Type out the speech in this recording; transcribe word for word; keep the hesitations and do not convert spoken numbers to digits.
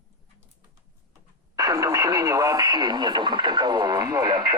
Процента усиления вообще нету как такового, ноль.